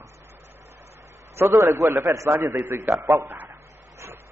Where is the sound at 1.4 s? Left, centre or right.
Right.